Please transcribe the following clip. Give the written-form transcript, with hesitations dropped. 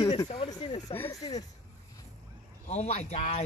I want to see this. I want to see this. Oh my god.